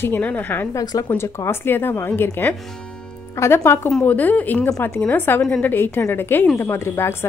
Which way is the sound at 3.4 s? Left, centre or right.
Left.